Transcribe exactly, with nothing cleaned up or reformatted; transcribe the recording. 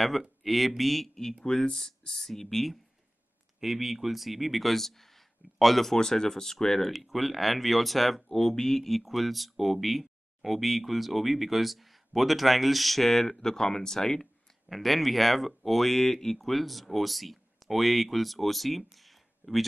Have A B equals C B, A B equals C B because all the four sides of a square are equal, and we also have O B equals O B, O B equals O B because both the triangles share the common side. And then we have O A equals O C, O A equals O C. We